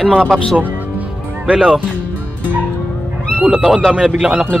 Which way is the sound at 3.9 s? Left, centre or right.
Centre.